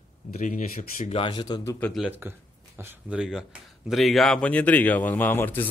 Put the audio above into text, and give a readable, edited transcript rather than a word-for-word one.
Drignie się przy gazie, to dupę letko. Aż dryga. Dryga albo nie dryga, bo on ma amortyzator.